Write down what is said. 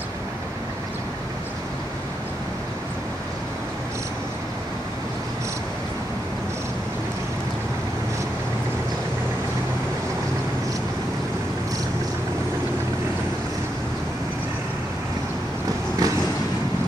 (no speech)